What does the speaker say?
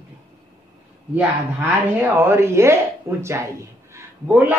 ये आधार है और ये ऊंचाई है। बोला।